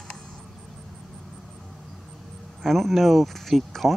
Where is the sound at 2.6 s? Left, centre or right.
Centre.